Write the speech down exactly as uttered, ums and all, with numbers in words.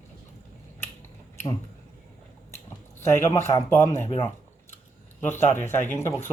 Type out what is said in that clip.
อืม ใส่กับมะขามป้อมเนี่ยพี่น้อง รสชาติคล้ายๆกินกับบัก